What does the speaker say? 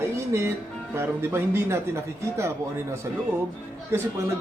Mainit, parang 'di ba hindi natin nakikita kung ano yung nasa loob kasi pag